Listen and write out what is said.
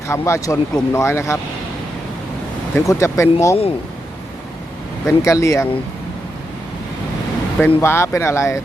คำว่าชนกลุ่มน้อยนะครับ ถึงคุณจะเป็นม้ง เป็นกะเหลี่ยง เป็นว้าเป็นอะไร